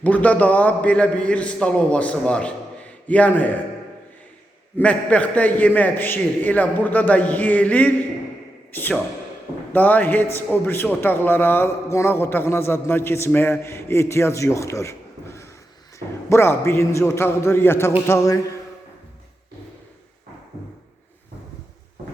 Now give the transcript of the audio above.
Burada da belə bir stolovası var. Yəni mətbəxdə yemək pişir, elə burada da yeyilir. Vəsə. Daha heç o birisi otaqlara, qonaq otağına zadına keçməyə ehtiyac yoxdur. Bura birinci otaqdır, yataq otağı.